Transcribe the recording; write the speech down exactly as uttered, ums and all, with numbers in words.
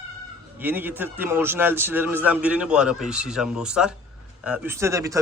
Yeni getirdiğim orijinal dişilerimizden birini bu Arap'a işleyeceğim dostlar. Ee, üstte de bir